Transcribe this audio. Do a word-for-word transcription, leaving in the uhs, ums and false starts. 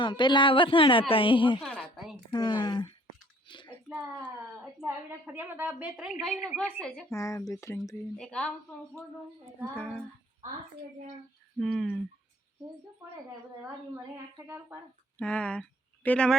પેલા વથાણા હતા અહીં. વખાણા હતા અહીં. હા. એટલા એટલા આવડા ફરિયામાં તો આ બે ત્રણ ભાઈઓનું ઘર છે જ. હા, બે ત્રણ ભાઈ. એક આ ઊંચું ખોરડું, એક આ આ છે જ્યાં. હમ. એ શું પડે જાય બધા વાડીમાં રહે આખા ગામ પર. હા, પેલા.